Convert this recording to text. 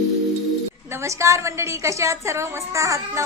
नमस्कार मंडळी, कसे आहात सर्व? मस्त आहात ना?